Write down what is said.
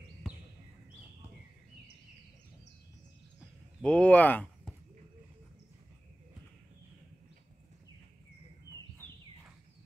Boa!